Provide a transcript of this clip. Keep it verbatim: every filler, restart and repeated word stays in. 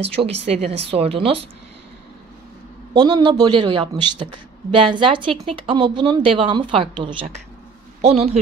Çok istediğiniz sordunuz. Onunla bolero yapmıştık. Benzer teknik ama bunun devamı farklı olacak. Onun